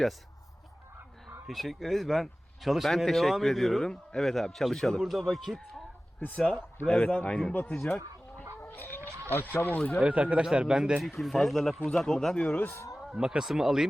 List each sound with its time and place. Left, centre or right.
1.5 s speech: centre
6.8 s a man's voice: centre
7.5 s speech: left
8.6 s chicken: left
9.3 s speech: left
10.0 s speech: right
11.0 s a man's voice: centre
13.1 s speech: centre